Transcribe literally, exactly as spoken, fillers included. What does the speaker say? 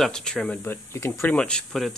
Have to trim it, but you can pretty much put it.